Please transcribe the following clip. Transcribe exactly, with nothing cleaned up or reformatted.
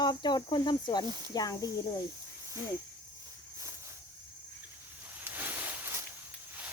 อบโจทย์คนทำสวนอย่างดีเลย นี่